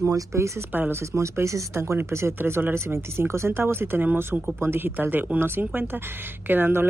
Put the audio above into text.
Small Spaces, para los Small Spaces están con el precio de $3.25 y tenemos un cupón digital de $1.50, quedando.